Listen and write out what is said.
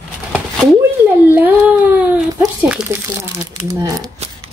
Ulala! Patrzcie, jakie to jest ładne.